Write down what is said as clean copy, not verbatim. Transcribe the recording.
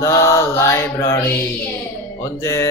The library. 언제?